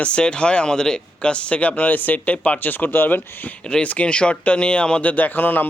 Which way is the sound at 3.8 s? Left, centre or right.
Left.